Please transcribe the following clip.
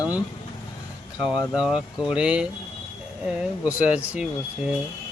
খাওয়া দাওয়া করে বসে আছি, বসে।